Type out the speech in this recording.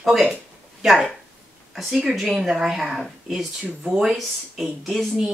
Okay, got it. A secret dream that I have is to voice a Disney